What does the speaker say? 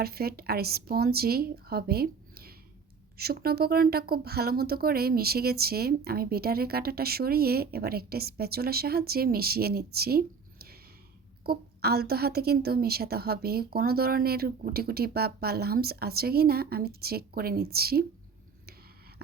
Perfect আর spongy হবে। শুকনো উপকরণটা খুব ভালো মতো করে মিশে গেছে। আমি বিটারের কাঁটাটা সরিয়ে এবার একটা স্প্যাচুলার সাহায্যে মিশিয়ে নিচ্ছি। খুব আলতো হাতে কিন্তু মেশাতে হবে, কোনো ধরনের গুটি গুটি বা লাম্পস আছে কি না আমি চেক করে নিচ্ছি।